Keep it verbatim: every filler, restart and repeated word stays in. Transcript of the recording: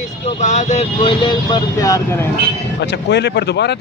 इसके बाद कोयले पर तैयार करेंगे। अच्छा, कोयले पर दोबारा।